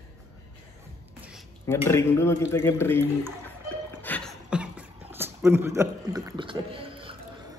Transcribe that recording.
Ngedring dulu kita, ngedring. Sebenarnya deg-degan.